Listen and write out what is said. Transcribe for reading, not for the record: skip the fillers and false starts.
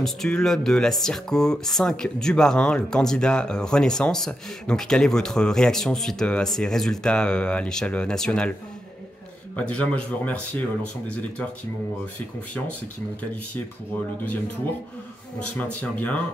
Stull de la Circo 5 du Bas-Rhin, le candidat Renaissance. Donc quelle est votre réaction suite à ces résultats à l'échelle nationale ? Déjà, moi, je veux remercier l'ensemble des électeurs qui m'ont fait confiance et qui m'ont qualifié pour le deuxième tour. On se maintient bien.